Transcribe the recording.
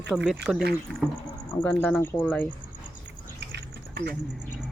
Ito, bit ko din. Ang ganda ng kulay. Ayan.